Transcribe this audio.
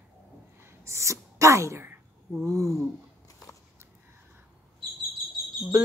Spider. Ooh.